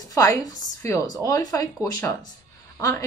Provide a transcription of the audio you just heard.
Five spheres, all five koshas are